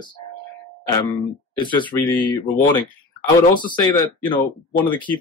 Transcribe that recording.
It's just really rewarding. I would also say that, you know, one of the key